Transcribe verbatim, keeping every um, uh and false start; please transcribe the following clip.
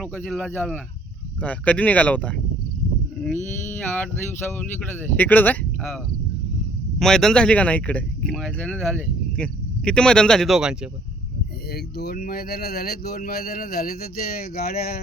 तालुका, जिल्हा जालना. का- कधी निघाला होता? मी आठ दिवसाहून इकडेच आहे. इकडेच आहे. हा. मैदान झाली का नाही इकडे? मैदान झाले. कि- किती मैदान झाली दोघांचे पण? एक दोन मैदानं झाले. दोन मैदानं झाले तर ते गाड्या.